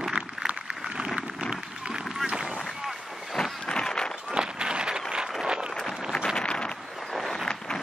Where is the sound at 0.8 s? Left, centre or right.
Right.